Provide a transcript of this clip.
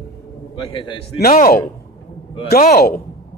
Why can't I sleep? No. What? Go.